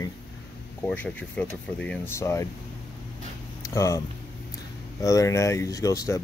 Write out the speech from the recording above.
Of course, that's your filter for the inside. Other than that, you just go step